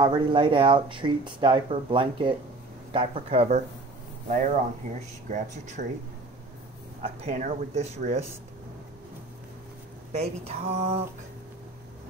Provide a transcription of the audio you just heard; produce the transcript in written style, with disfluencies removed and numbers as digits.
Already laid out, treats, diaper, blanket, diaper cover. Lay her on here. She grabs her treat. I pin her with this wrist. Baby talk.